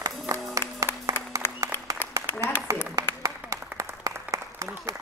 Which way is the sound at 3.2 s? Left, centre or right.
Right.